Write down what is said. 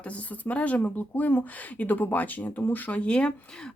За соцмережами, блокуємо і до побачення, тому що є.